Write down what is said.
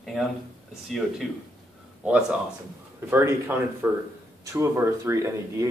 And a CO2. Well, that's awesome. We've already accounted for 2 of our 3 NADH.